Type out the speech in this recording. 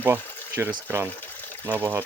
Через кран. Набагато.